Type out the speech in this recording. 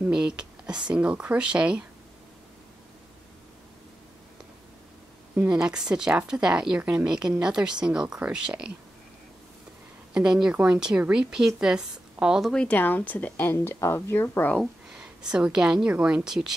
Make a single crochet. In the next stitch after that, you're going to make another single crochet. And then you're going to repeat this all the way down to the end of your row. So again, you're going to